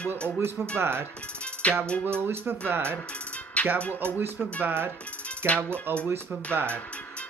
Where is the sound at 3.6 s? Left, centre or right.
Left.